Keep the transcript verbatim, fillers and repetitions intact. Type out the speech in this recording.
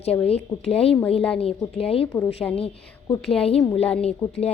वेळी कुठल्याही महिलांनी, कुठल्याही पुरुषांनी, कुठल्याही मुलांनी, कुठल्या.